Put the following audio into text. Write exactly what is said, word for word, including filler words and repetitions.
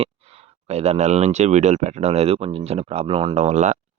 ఒక ఐదారు నెలల నుంచి వీడియోలు పెట్టడం లేదు, కొంచెం చిన్న ప్రాబ్లం ఉండడం వల్ల.